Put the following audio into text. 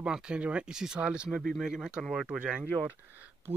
आंखें जो हैं इसी साल इसमें बीमे में कन्वर्ट हो जाएंगी और।